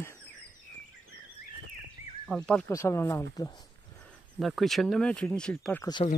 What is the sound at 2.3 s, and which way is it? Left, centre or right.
Speech, centre.